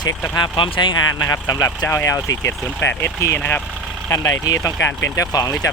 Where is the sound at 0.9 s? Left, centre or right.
Left.